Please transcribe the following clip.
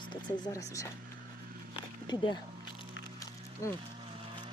Цей зараз вже піде.